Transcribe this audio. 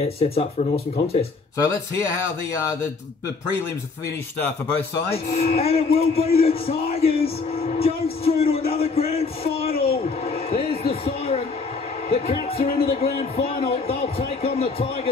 It sets up for an awesome contest. So let's hear how the prelims finished for both sides. And it will be the Tigers go through to another grand final. There's the siren. The Cats are into the grand final. They'll take on the Tigers.